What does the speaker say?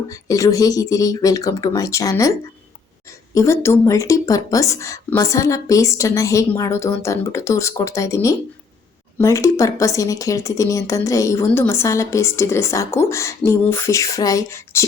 ಎಲ್ಲರೂ ಹೇಗಿದ್ದೀರಿ? Welcome to my channel. ಇವತ್ತು ಮಲ್ಟಿಪರ್ಪಸ್ ಮಸಾಲ ಪೇಸ್ಟನ್ನು ಹೇಗೆ ಮಾಡೋದು ಅಂತ ಅಂದ್ಬಿಟ್ಟು ತೋರಿಸ್ಕೊಡ್ತಾ ಇದ್ದೀನಿ. ಮಲ್ಟಿಪರ್ಪಸ್ ಏನಕ್ಕೆ ಹೇಳ್ತಿದ್ದೀನಿ ಅಂತಂದರೆ, ಈ ಒಂದು ಮಸಾಲ ಪೇಸ್ಟ್ ಇದ್ದರೆ ಸಾಕು, ನೀವು ಫಿಶ್ ಫ್ರೈ,